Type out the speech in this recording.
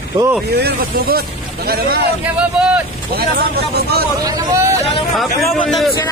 Oh. New Year, Boss Bobot. Baka naman. Okay, Bobot. Baka naman, Boss Bobot. Happy New Year.